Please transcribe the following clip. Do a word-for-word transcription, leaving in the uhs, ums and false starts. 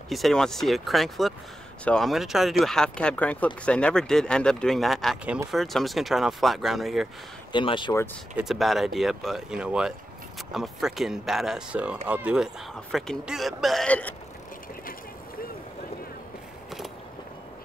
He said he wants to see a crank flip, so I'm gonna try to do a half cab crank flip because I never did end up doing that at Campbellford. So I'm just gonna try it on flat ground right here in my shorts. It's a bad idea, but you know what? I'm a freaking badass, so I'll do it. I'll freaking do it, bud.